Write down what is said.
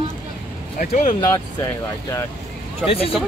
I told him not to say it like that. This is.